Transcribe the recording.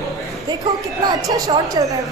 देखो कितना अच्छा शॉट चल रहा है।